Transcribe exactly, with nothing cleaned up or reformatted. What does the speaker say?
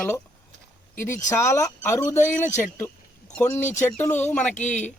ఇది చాలా అరుదైన చెట్టు. కొన్ని చెట్టులు మనకి.